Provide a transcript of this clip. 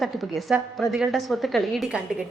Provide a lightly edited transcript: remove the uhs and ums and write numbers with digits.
തട്ടിപ്പ് കേസ്. പ്രതികളുടെ സ്വത്തുക്കൾ ED കണ്ടുകെട്ടി.